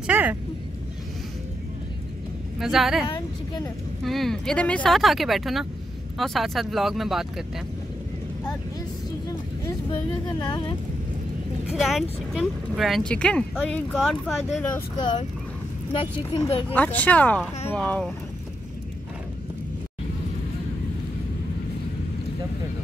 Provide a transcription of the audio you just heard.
अच्छा है, मजा आ रहा है। चिकन है। इधर मेरे साथ आके बैठो ना और साथ साथ व्लॉग में बात करते हैं। और इस बर्गर का नाम है grand chicken. Grand chicken. और ये गॉडफादर है उसका मैक्सिकन बर्गर। अच्छा, वाओ।